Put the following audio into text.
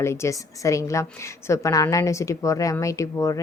Colleges, சரிங்களா? So இப்போ நான் அண்ணா யூனிவர்சிட்டி போடுறேன், எம்ஐடி போடுறேன்.